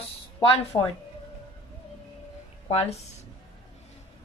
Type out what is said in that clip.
1/4 equals.